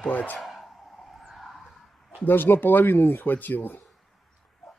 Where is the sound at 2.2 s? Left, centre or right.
Left.